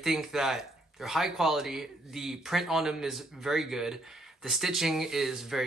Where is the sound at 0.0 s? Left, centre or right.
Centre.